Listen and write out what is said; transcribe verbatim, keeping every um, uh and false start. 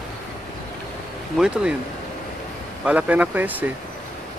Muito lindo. Vale a pena conhecer.